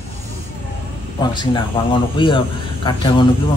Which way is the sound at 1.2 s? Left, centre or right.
Centre.